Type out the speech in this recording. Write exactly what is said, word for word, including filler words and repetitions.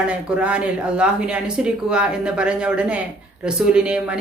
ഖുർആനിൽ അള്ളാഹുവിനെ അനുസരിക്കുക എന്ന് പറഞ്ഞ ഉടനെ റസൂലിനെ.